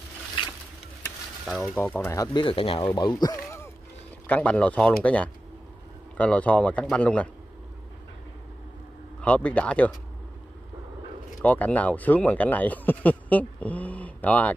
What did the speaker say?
Trời ơi, con này hết biết rồi cả nhà ơi, bự. Cắn banh lò xo luôn cả nhà. Con lò xo mà cắn banh luôn nè. Hết biết đã chưa? Có cảnh nào sướng bằng cảnh này. Đó.